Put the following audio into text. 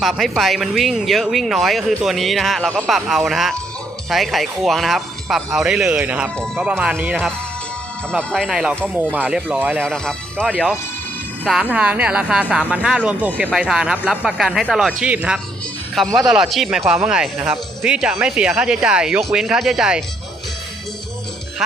ปรับให้ไฟมันวิ่งเยอะวิ่งน้อยก็คือตัวนี้นะฮะเราก็ปรับเอานะฮะใช้ไขควงนะครับ ปรับเอาได้เลยนะครับ ผมก็ประมาณนี้นะครับ สำหรับไส้ในเราก็โมมาเรียบร้อยแล้วนะครับ ก็เดี๋ยว 3 ทางเนี่ยราคา 3,500 รวมส่งเก็บปลายทางนะครับ รับประกันให้ตลอดชีพนะครับคำว่าตลอดชีพหมายความว่าไงนะครับพี่จะไม่เสียค่าใช้จ่าย ยกเว้นค่าใช้จ่าย